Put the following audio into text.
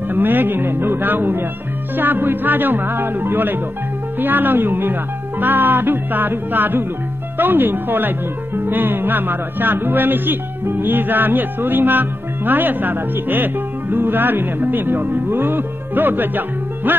အမဲခင်နဲ့နို့တန်းအိုးများရှာဖွေထားကြောင်းပါလို့ပြောလိုက်တော့ ဘုရားလောင်းယုံမင်းက သာဓုသာဓုသာဓုလို့သုံးကြိမ်ခေါ်လိုက်ပြီး အင်းငါမှတော့အခြားလူပဲမရှိ မြေစာမြက်ဆိုဒီမှာငါရက်စာသာဖြစ်တယ် လူသားတွေနဲ့မသိပြောပြီဘူး တို့အတွက်ကြောင့်ငါ